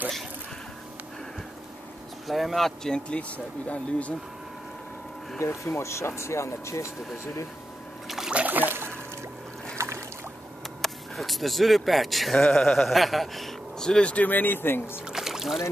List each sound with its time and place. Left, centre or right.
2.2 s speech: centre; by 4.1 s left
5.4 s speech: left
8.3 s trickle: right
9.8 s boat: right
10.8 s a man's voice: centre; by 15.0 s left
15.0 s a sound: centre